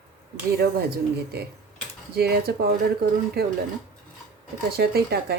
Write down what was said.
जिरं भाजून घेते. जिऱ्याचं पावडर करून ठेवलं ना तर कशातही टाकायला.